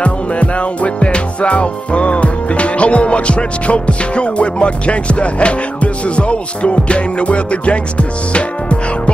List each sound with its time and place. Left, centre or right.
0.0 s music: left